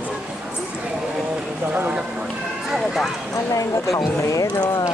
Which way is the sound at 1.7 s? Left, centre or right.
Right.